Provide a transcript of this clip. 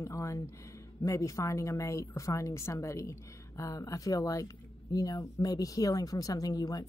On maybe finding a mate or finding somebody. I feel like, you know, maybe healing from something you went